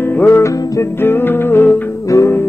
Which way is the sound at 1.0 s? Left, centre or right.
Left.